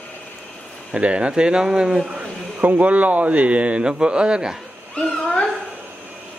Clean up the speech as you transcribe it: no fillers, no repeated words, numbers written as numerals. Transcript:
Phải để nó thế nó không có lo gì nó vỡ hết cả. Con.